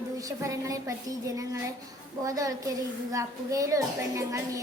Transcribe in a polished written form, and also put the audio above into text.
ദൂഷ്യഫലങ്ങളെപ്പറ്റി ജനങ്ങളെ ബോധവൽക്കരിക്കുക. പുകയില ഉൽപ്പന്നങ്ങൾ.